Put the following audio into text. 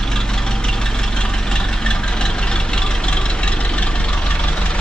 (no speech)